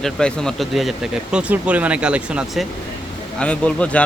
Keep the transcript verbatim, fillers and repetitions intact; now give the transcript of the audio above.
এটার প্রাইসও মাত্র দুই হাজার টাকায়। প্রচুর পরিমাণে কালেকশন আছে। আমি বলবো যারা।